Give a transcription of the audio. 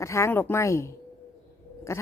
ระถางดอกไม้